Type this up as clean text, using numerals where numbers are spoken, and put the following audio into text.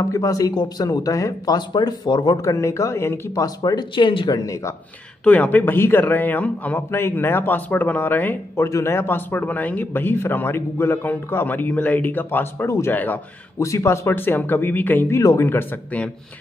आपके पास एक ऑप्शन होता है पासवर्ड फॉरगॉट करने का, यानी कि पासवर्ड चेंज करने का। तो यहाँ पे वही कर रहे हैं हम अपना एक नया पासवर्ड बना रहे हैं और जो नया पासवर्ड बनाएंगे वही फिर हमारी गूगल अकाउंट का, हमारी ईमेल आईडी का पासवर्ड हो जाएगा। उसी पासवर्ड से हम कभी भी कहीं भी लॉगिन कर सकते हैं।